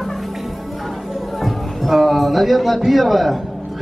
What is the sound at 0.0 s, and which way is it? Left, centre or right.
Music, centre.